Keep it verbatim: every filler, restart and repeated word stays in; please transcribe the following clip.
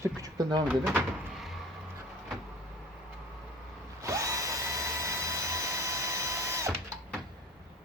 Küçükten devam edelim.